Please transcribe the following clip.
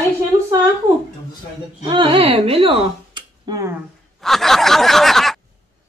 Enchendo o saco. Então vou sair daqui. Ah, é, melhor. Ah.